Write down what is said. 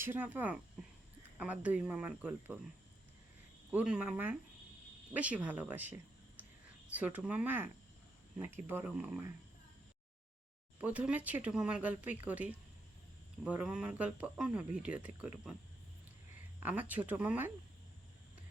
শোনাবো আমার দুই মামার গল্প। কোন মামা বেশি ভালোবাসে, ছোট মামা নাকি বড় মামা? প্রথমে ছোট মামার গল্পই করি, বড় মামার গল্প অন্য ভিডিওতে করব। আমার ছোট মামার।